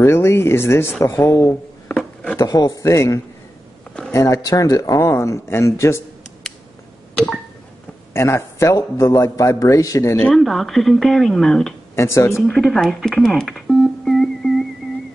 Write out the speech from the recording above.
Really? Is this the whole thing? And I turned it on and I felt the like vibration in it. Jambox is in pairing mode. And so waiting for device to connect.